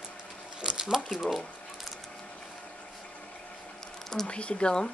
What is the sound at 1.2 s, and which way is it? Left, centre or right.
Speech, centre.